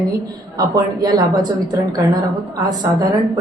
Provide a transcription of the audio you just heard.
आपण या लाभाचं वितरण करणार आहोत. आज साधारणपणे.